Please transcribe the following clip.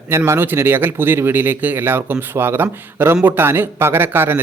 ഞാൻ മനോജ് നെടിയാക്കൽ. പുതിയൊരു വീഡിയോയിലേക്ക് എല്ലാവർക്കും സ്വാഗതം. റംബുട്ടാന് പകരക്കാരൻ.